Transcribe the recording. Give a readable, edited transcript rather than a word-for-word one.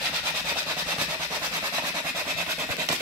(no speech)